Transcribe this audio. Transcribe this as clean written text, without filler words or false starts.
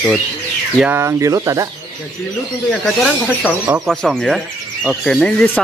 Yang di lut ada? Yang di lut untuk yang gacoran kosong. Oh, kosong ya. Oke, ini.